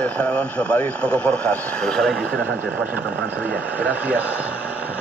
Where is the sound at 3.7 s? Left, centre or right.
Centre.